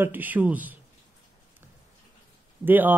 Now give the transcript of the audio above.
Tissues. They are.